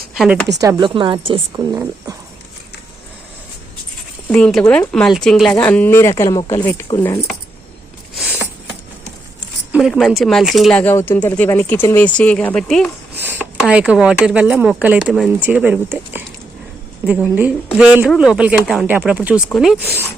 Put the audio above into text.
100 rupees టబ్లోకి మార్చేసుకున్నాను. దీంట్లో కూడా mulching లాగా అన్ని రకాల మొక్కలు పెట్టుకున్నాను. మనకి మంచి మల్చింగ్ లాగా అవుతుంది. తర్వాత ఇవన్నీ కిచెన్ వేస్ట్ కాబట్టి ఆ యొక్క వాటర్ వల్ల మొక్కలు అయితే మంచిగా పెరుగుతాయి. ఇదిగోండి వేలు లోపలికి వెళ్తూ ఉంటాయి, అప్పుడప్పుడు చూసుకొని.